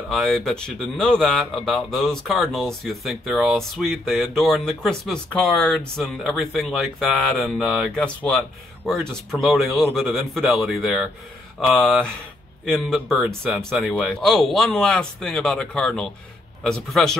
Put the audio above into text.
I bet you didn't know that about those cardinals. You think they're all sweet, they adorn the Christmas cards and everything like that, and guess what? We're just promoting a little bit of infidelity there. In the bird sense, anyway. Oh, one last thing about a cardinal. As a professional